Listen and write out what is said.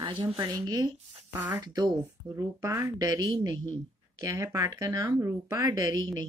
आज हम पढ़ेंगे पाठ 2, रूपा डरी नहीं। क्या है पाठ का नाम? रूपा डरी नहीं।